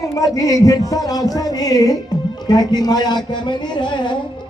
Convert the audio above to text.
माझी हिट सरासरी, क्याकी माया कमनी रे।